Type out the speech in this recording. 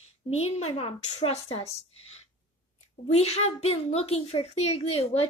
Me and my mom, trust us. We have been looking for clear glue. What